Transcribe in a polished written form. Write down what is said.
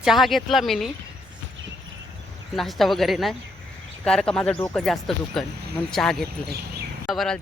चहा घेतला मी, नाश्ता वगैरे नाही, कारण का माझं डोकं जास्त दुखन म्हणून चहा घेतलाय.